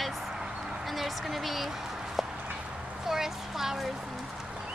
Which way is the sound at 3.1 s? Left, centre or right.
Centre.